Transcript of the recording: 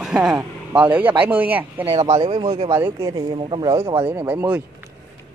Bà liễu giá 70 nha. Cái này là bà liễu 70, cái bà liễu kia thì 150, cái bà liễu này 70.